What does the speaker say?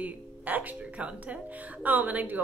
Extra content. And I do